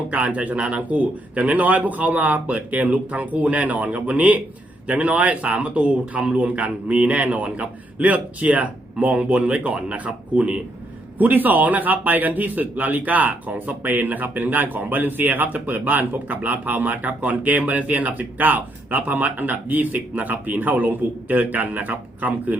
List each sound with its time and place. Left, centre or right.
0.1 s a man's voice: right
11.2 s a man's voice: right